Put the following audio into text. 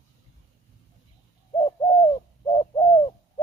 (no speech)